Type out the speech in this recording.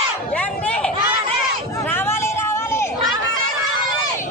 రావాలి రావాలి.